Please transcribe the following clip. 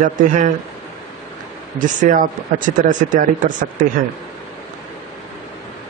जाते हैं, जिससे आप अच्छी तरह से तैयारी कर सकते हैं।